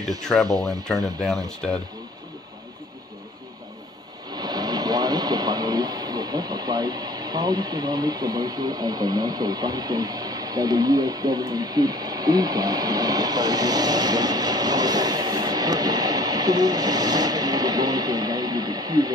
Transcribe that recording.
The treble and turn it down instead. Likewise, the panelists will emphasize how economic, commercial, and financial sanctions that the U.S. government keeps intact against authorities. Going to invite you to Cuba.